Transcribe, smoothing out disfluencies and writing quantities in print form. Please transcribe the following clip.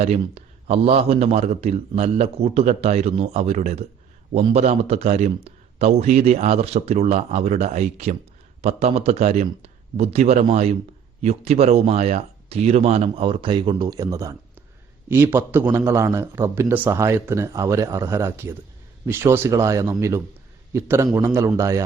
കാര്യം അള്ളാഹുവിന്റെ മാർഗത്തിൽ നല്ല കൂട്ടുകെട്ടായിരുന്നു അവരുടേത്. ഒമ്പതാമത്തെ കാര്യം തൗഹീദി ആദർശത്തിലുള്ള അവരുടെ ഐക്യം. പത്താമത്തെ കാര്യം ബുദ്ധിപരമായും യുക്തിപരവുമായ തീരുമാനം അവർ കൈക്കൊണ്ടു എന്നതാണ്. ഈ 10 ഗുണങ്ങളാണ് റബ്ബിന്റെ സഹായത്തിന് അവരെ അർഹരാക്കിയത്. വിശ്വാസികളായ നമ്മിലും ഇത്തരം ഗുണങ്ങളുണ്ടായാൽ.